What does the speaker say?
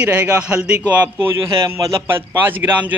रहेगा। हल्दी को आपको जो है मतलब 5 ग्राम जो।